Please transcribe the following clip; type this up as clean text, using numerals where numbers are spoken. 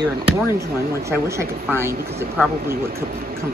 An orange one, which I wish I could find because it probably would